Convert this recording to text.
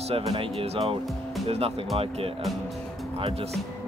7, 8 years old. There's nothing like it, and I just